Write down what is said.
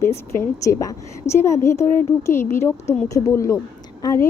Best friend Zeba. Zeba ভেতরে ঢুকেই বিরক্ত মুখে বলল, আরে।